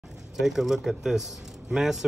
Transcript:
Take a look at this. Massive.